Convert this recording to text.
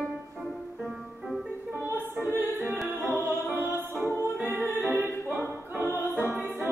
Я сидела на сумерек, показался.